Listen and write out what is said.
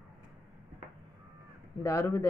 இந்த 60.